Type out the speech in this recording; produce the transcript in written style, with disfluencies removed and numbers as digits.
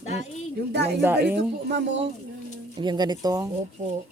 Yung daing, yung ganito po, ma'am, oh. Yung ganito. Opo.